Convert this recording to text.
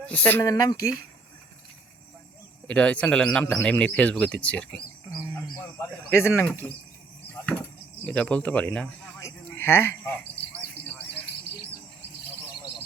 চ্যানেলের নাম কি? এটা চ্যানেলের নামটা না, এমনি ফেসবুকে দিচ্ছি আর কি। পেজের নাম কি? এটা বলতে পারি না। হ্যাঁ।